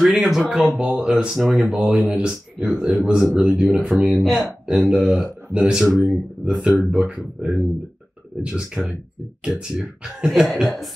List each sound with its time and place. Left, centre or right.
0.0 s speech: centre
0.7 s speech: centre
1.7 s speech: centre
2.0 s speech: centre
6.5 s speech: centre
6.9 s speech: centre